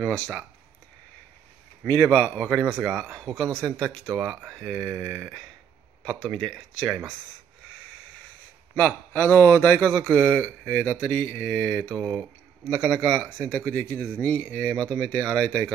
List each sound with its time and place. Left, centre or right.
0.0 s a man's voice: centre
1.9 s a man's voice: centre
2.7 s a man's voice: centre
8.7 s a man's voice: left